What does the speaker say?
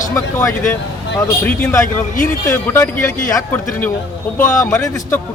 ಆಕಸ್ಮಿಕವಾಗಿದೆ, ಅದು ಪ್ರೀತಿಯಿಂದ ಆಗಿರೋದು. ಈ ರೀತಿ ಬುಟಾಟಿಕೆ ಹೇಳಿಕೆ ಯಾಕೆ ಕೊಡ್ತೀರಿ ನೀವು? ಒಬ್ಬ ಮರ್ಯಾದಿಸ್ತ.